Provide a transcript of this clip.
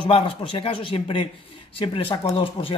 Barras por si acaso, siempre, siempre le saco a dos por si.